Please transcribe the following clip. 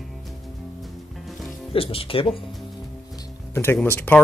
Here's Mr. Cable. Been taking Mr. Power.